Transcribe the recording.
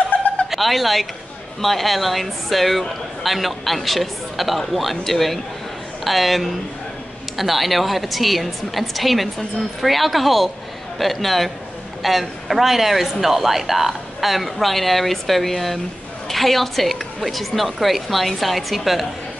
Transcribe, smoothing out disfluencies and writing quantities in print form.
I like my airlines so I'm not anxious about what I'm doing, and that I know I have a tea and some entertainment and some free alcohol. But no, Ryanair is not like that. Ryanair is very chaotic, which is not great for my anxiety, but